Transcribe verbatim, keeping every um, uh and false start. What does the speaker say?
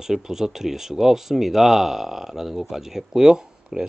부서뜨릴 수가 없습니다. 라는 것까지 했고요. 그래서.